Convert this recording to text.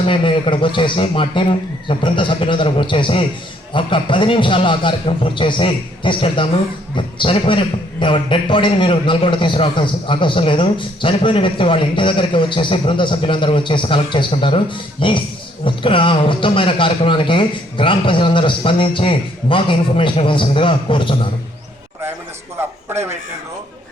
మేము ఇక్కడికి వచ్చేసి మా టీం బృంద సభ్యులందరూ వచ్చేసి ఒక 10 నిమిషాల్లో ఆ కార్యక్రమం పూర్తి చేసి తీసుకెళ్తాము. చనిపోయిన డెడ్ బాడీని మీరు నల్గొండ తీసుకురావాల్సిన అవసరం లేదు. చనిపోయిన వ్యక్తి వాళ్ళ ఇంటి దగ్గరికి వచ్చేసి బృంద సభ్యులందరూ వచ్చేసి కలెక్ట్ చేసుకుంటారు. ఈ ఉత్తమమైన కార్యక్రమానికి గ్రామ ప్రజలందరూ స్పందించి మాకు ఇన్ఫర్మేషన్ ఇవ్వాల్సిందిగా కోరుతున్నాను. ప్రైమరీ స్కూల్ అప్పుడే పెట్టిండ్రు.